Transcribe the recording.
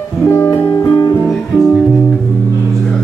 (no speech)